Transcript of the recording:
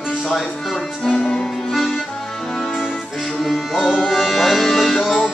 I've heard tell. The fishermen go when they go.